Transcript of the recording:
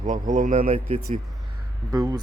Головне знайти ці БУ.